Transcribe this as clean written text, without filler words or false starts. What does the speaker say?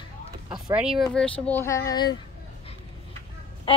A Freddy reversible head.